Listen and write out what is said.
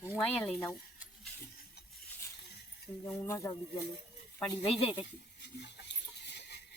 હું અહીંયા લઈને આવું, કેમ કે હું ન જાઉં બીજે લઈ, પાડી વહી જાય પછી.